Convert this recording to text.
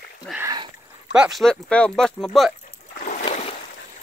About slipped and fell and busted my butt.